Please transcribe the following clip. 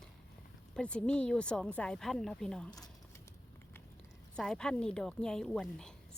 เพิ่นสิมีอยู่สองสายพันธุ์เนาะพี่น้อง สายพันธุ์นี่ดอกใหญ่อ้วน